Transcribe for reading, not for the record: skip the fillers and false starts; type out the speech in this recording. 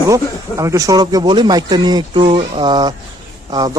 আমি একটু সৌরভকে বলি মাইকটা নিয়ে একটু।